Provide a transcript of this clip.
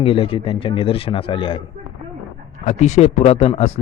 गेल्याचे त्यांच्या निदर्शनास आले आहे. अतिशय पुरातन असलेले.